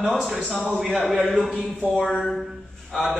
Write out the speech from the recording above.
Unknowns. For example, we are looking for the